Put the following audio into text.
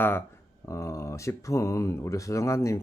싶은 우리 소장관님.